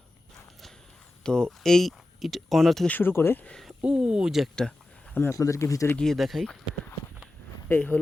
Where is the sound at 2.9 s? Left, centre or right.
Left.